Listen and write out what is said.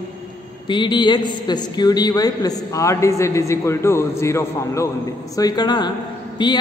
Pdx plus Qdy plus RdZ is equal to 0 ఫామ్లో ఉంది. So ఇక్కడ పి.